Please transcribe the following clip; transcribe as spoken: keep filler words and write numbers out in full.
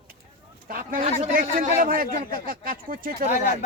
তা আপনারা দেখছেন তো রে ভাই, একজন কা- কা- কাজ করছে তো রে ভাই।